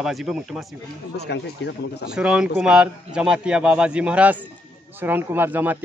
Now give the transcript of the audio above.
Babaji bumung tma sing? Suron Kumar Jamatia Babaji Maharaj, Suron Kumar Jamatia.